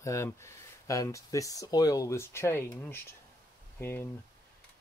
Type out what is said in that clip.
And this oil was changed in